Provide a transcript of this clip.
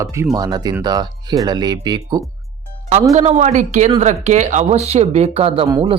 ಅಭಿಮಾನದಿಂದ ಹೇಳಲೇಬೇಕು. ಅಂಗನವಾಡಿ ಕೇಂದ್ರಕ್ಕೆ ಅವಶ್ಯ ಬೇಕಾದ ಮೂಲ.